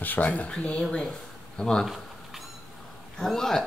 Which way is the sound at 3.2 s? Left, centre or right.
Centre.